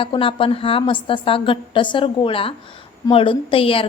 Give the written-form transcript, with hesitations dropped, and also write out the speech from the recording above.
टाकून आपण हा मस्त असा घट्टसर गोळा मळून तयार.